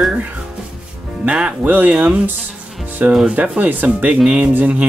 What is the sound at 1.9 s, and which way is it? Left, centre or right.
Speech, right.